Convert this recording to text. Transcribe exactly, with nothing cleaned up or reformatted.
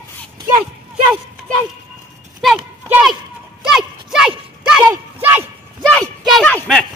J J J J J J J J J J.